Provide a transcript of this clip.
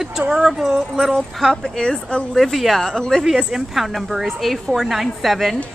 Adorable little pup is Olivia. Olivia's impound number is A497.